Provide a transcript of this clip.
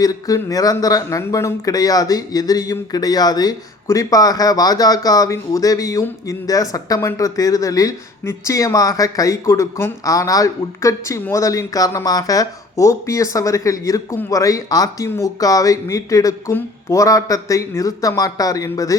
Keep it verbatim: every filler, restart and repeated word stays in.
நிரந்தர நண்பனும் கிடையாது, எதிரியும் கிடையாது. குறிப்பாக பாஜகவின் உதவியும் இந்த சட்டமன்ற தேர்தலில் நிச்சயமாக கை கொடுக்கும். ஆனால் உட்கட்சி மோதலின் காரணமாக ஓபிஎஸ் அவர்கள் இருக்கும் வரை அதிமுகவை மீட்டெடுக்கும் போராட்டத்தை நிறுத்த மாட்டார் என்பது.